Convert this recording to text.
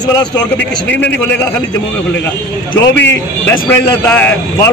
वाला स्टोर कभी कश्मीर में नहीं खुलेगा, खाली जम्मू में खुलेगा। जो भी बेस्ट प्राइस आता है।